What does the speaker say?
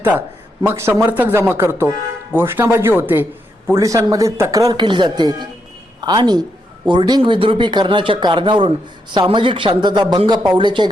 मग समर्थक जमा करतो, घोषणाबाजी होते, पोलिसांमध्ये तक्रार केली जाते आणि होर्डिंग विद्रुपीकरणाच्या कारणावरून सामाजिक शांतता भंग पावल्याच्या.